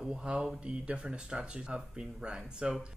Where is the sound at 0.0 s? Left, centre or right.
Centre.